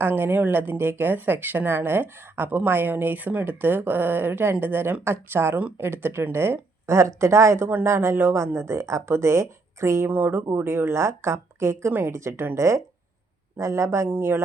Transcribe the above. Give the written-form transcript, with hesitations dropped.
അങ്ങനെയുള്ളതിന്റെയൊക്കെ സെക്ഷനാണ്. അപ്പോൾ മയോനൈസും എടുത്ത് രണ്ട് തരം അച്ചാറും എടുത്തിട്ടുണ്ട്. ബർത്ത്ഡേ ആയതുകൊണ്ടാണല്ലോ വന്നത്. അപ്പോൾ ഇതേ ക്രീമോട് കൂടിയുള്ള കപ്പ് കേക്ക് മേടിച്ചിട്ടുണ്ട്. നല്ല ഭംഗിയുള്ള.